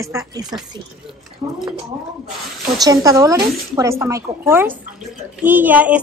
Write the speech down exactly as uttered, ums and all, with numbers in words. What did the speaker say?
Esta es así. ochenta dólares por esta Michael Kors. Y ya.